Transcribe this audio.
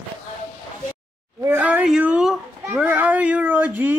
Where are you? Where are you, Rogie?